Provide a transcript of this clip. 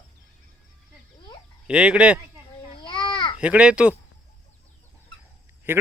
ये इकडे, इकडे ये तू.